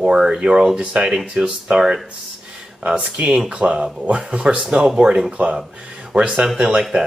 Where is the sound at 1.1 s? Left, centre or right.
Centre.